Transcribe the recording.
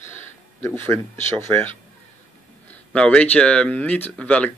De oefensoftware. Nou weet je niet welk